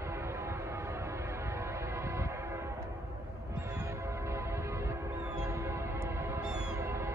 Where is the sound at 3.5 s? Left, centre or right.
Centre.